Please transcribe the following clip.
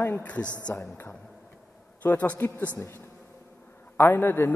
Kein Christ sein kann. So etwas gibt es nicht. Einer, der